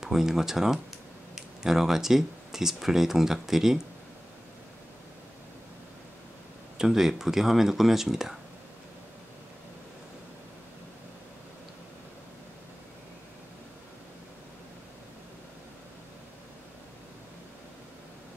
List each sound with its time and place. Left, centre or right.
0.0 s speech: centre
6.8 s speech: centre